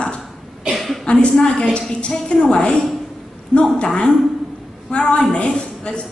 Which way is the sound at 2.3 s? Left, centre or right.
Left.